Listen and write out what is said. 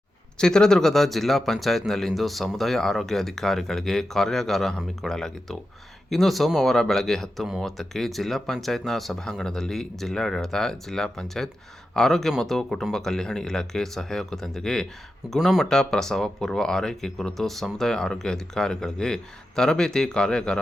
ಚಿತ್ರದುರ್ಗದ ಜಿಲ್ಲಾ ಪಂಚಾಯತ್ನಲ್ಲಿಂದು ಸಮುದಾಯ ಆರೋಗ್ಯ ಅಧಿಕಾರಿಗಳಿಗೆ ಕಾರ್ಯಾಗಾರ ಹಮ್ಮಿಕೊಳ್ಳಲಾಗಿತ್ತು. ಇನ್ನು ಸೋಮವಾರ ಬೆಳಗ್ಗೆ 10:30ಕ್ಕೆ ಜಿಲ್ಲಾ ಪಂಚಾಯತ್ನ ಸಭಾಂಗಣದಲ್ಲಿ ಜಿಲ್ಲಾಡಳಿತ, ಜಿಲ್ಲಾ ಪಂಚಾಯತ್, ಆರೋಗ್ಯ ಮತ್ತು ಕುಟುಂಬ ಕಲ್ಯಾಣ ಇಲಾಖೆ ಸಹಯೋಗದೊಂದಿಗೆ ಗುಣಮಟ್ಟ ಪ್ರಸವ ಪೂರ್ವ ಆರೈಕೆ ಕುರಿತು ಸಮುದಾಯ ಆರೋಗ್ಯ ಅಧಿಕಾರಿಗಳಿಗೆ ತರಬೇತಿ ಕಾರ್ಯಾಗಾರ.